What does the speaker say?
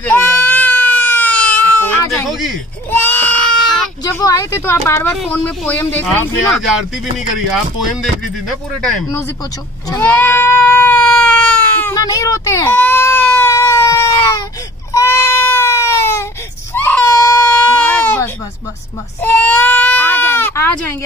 आप पोएम देखोगी? आप जब वो आए थे तो आप बार बार फोन में पोएम देख रही थी ना। आज आरती भी नहीं करी, आप पोएम देख रही थी ना पूरे टाइम। नोजी पोछो, चलो। इतना नहीं रोते हैं। बस बस बस बस बस, आ जाएंगे, आ जाएंगे।